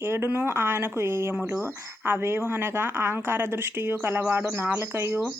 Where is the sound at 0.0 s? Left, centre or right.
Right.